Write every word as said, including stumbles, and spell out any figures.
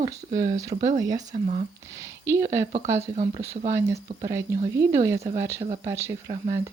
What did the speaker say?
Зробила я сама. І показую вам просування з попереднього відео. Я завершила перший фрагмент.